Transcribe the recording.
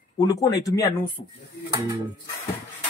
Ulikuwa unaitumia nusu.